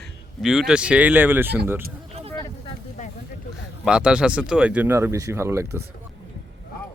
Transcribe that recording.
ভিউটা সেই লেভেলের সুন্দর। বাতাস আছে তো, এই জন্য আরো বেশি ভালো লাগতেছে।